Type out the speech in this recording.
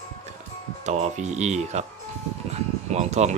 ต่อ PE ครับ นั่นห่วงทอง